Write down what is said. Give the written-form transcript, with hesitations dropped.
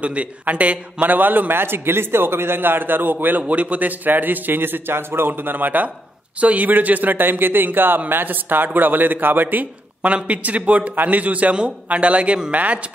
ఉంటుంది. అంటే మన వాళ్ళు మ్యాచ్ గెలిస్తే ఒక విధంగా ఆడతారు, ఒకవేళ ఓడిపోతే స్ట్రాటజీస్ చేంజ్ చేసే ఛాన్స్ కూడా ఉంటుందన్నమాట. సో ఈ వీడియో చేస్తున్న టైంకి అయితే ఇంకా మ్యాచ్ స్టార్ట్ కూడా అవ్వలేదు కాబట్టి మనం పిచ్ రిపోర్ట్ అన్ని చూసాము. అండ్ అలాగే మ్యాచ్.